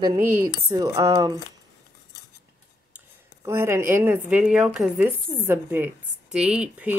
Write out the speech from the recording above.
The need to go ahead and end this video because this is a bit deep.